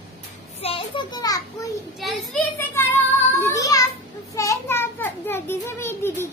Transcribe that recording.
Friends अगर आपको जल्दी से करो दीदी, आप फ्रेंड्स आप जल्दी से मेरी दीदी।